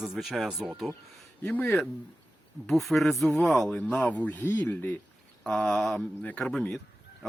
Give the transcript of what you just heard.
Зазвичай азоту. І ми буферизували на вугіллі карбамід.